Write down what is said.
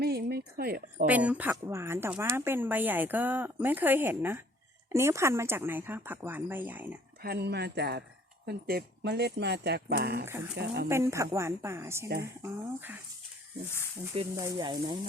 ไม่ค่อยออก เป็นผักหวานแต่ว่าเป็นใบใหญ่ก็ไม่เคยเห็นนะ อันนี้พันธุ์มาจากไหนคะผักหวานใบใหญ่เนี่ย พันธุ์มาจากคนเจ็บเมล็ดมาจากป่า ค่ะ คนก็เอามา อ๋อเป็นผักหวานป่าใช่ไหม จ้ะ อ๋อค่ะ มันเป็นใบใหญ่ไหม